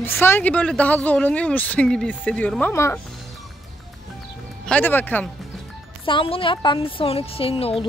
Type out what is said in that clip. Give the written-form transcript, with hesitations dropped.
Sanki böyle daha zorlanıyormuşsun gibi hissediyorum ama. Hadi bakalım. Sen bunu yap, ben bir sonraki şeyin ne olduğunu.